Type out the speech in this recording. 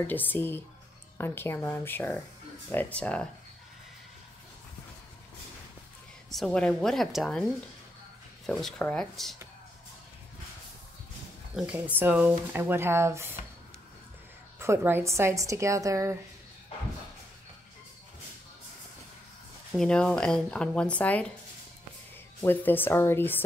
To see on camera, I'm sure. But so what I would have done, if it was correct, okay, so I would have put right sides together, you know, and on one side with this already.